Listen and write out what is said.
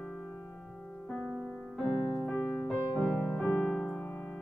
(no speech)